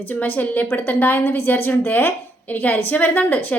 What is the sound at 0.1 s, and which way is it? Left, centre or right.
A woman's voice, left.